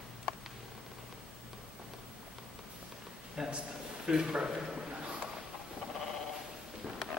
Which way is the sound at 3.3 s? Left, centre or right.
Right.